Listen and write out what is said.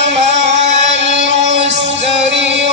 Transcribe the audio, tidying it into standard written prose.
مع العسر.